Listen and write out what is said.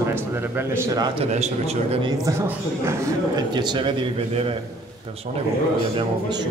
Resta delle belle serate adesso che ci organizzano, è il piacere di rivedere persone con cui abbiamo vissuto.